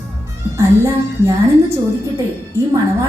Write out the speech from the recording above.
അല്ല, ഞാനൊന്ന് ചോദിക്കട്ടെ, ഈ മണവാ.